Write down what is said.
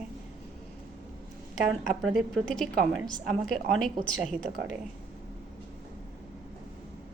কারণ আপনাদের প্রতিটি কমেন্টস আমাকে অনেক উৎসাহিত করে।